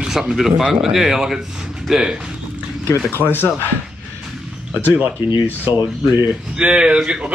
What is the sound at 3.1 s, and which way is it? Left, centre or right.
Speech, left.